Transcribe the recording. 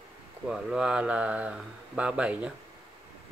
Của loa là 37 nhé.